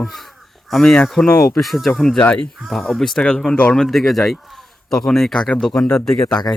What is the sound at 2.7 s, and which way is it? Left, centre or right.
Speech, centre.